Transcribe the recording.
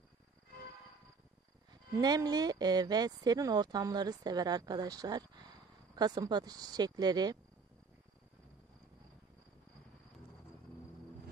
Nemli ve serin ortamları sever arkadaşlar kasımpatı çiçekleri.